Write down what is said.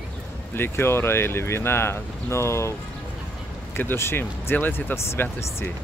ликера или вина, но кедушим, делайте это в святости.